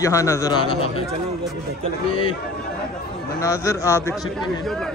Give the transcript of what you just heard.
यहाँ नज़र आ रहा है। ये मनाज़िर आप देख सकते हैं।